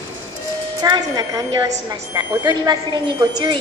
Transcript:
チャージが完了しました。お取り忘れにご注意。